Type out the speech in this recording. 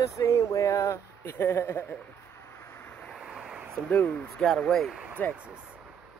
Just seen where some dudes got away in Texas.